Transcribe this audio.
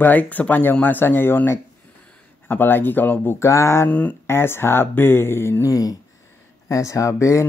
Baik sepanjang masanya Yonex. Apalagi kalau bukan SHB ini. SHB.